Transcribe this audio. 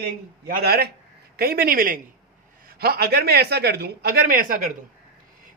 मिलेंगी, याद आ रहा है? कहीं पे नहीं मिलेंगी। हाँ, अगर मैं ऐसा कर दूं, अगर मैं ऐसा कर दूं।